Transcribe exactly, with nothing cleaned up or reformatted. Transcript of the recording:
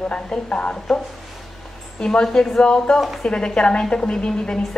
Durante il parto. In molti ex voto si vede chiaramente come i bimbi venissero